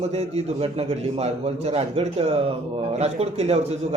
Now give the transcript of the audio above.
मध्ये जी दुर्घटना घडली, मार्बलच्या राजकोट किल्ल्यावरचा जो.